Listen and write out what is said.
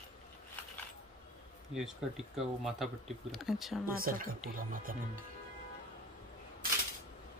ये इसका टिक्का, वो माथा पट्टी पूरा। अच्छा, माथा. सर का पूरा माथा पट्टी.